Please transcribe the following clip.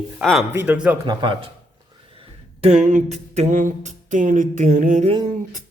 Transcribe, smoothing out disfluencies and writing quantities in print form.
A, widok z okna, patrz. Tyn, tyn, tyn, tyn, tyn.